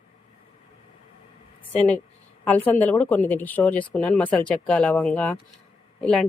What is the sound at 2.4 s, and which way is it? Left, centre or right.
Speech, centre.